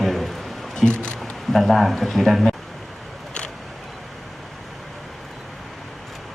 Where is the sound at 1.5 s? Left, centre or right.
Centre.